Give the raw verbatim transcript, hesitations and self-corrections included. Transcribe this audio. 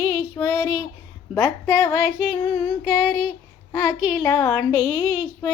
Eshwari భక్తవశంకరి Akhilandeshwari.